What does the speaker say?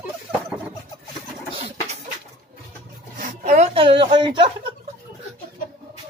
Ano, kayo siya?